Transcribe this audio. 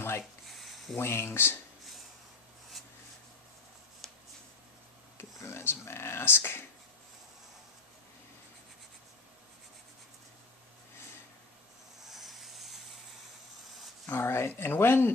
Like wings. Give him his mask. All right, and when